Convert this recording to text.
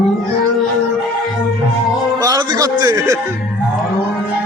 আরতি করছে।